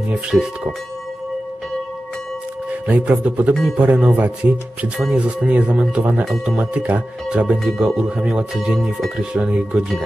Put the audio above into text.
Nie wszystko. Najprawdopodobniej po renowacji przy dzwonie zostanie zamontowana automatyka, która będzie go uruchamiała codziennie w określonych godzinach.